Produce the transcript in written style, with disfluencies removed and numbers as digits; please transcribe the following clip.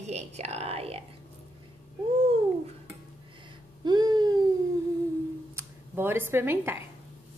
Gente, olha. Bora experimentar.